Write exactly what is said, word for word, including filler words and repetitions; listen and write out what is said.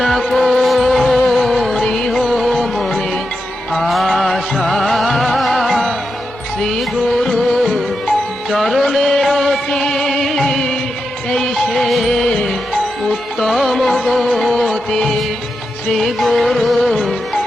করিহ মনে আশা, শ্রী গুরু চরণের এই সে উত্তম গতি, শ্রী গুরু।